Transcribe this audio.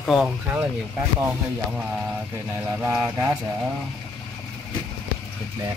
Con khá là nhiều cá con, hy vọng là kỳ này là ra cá sẽ cực đẹp.